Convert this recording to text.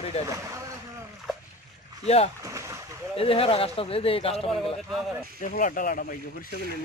এটা ইয়া এই যে হেরা গাছটা, এই যে এই গাছটা। ডালাটা।